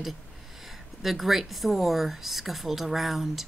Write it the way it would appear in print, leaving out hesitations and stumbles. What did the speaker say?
The great Thor scuffled around.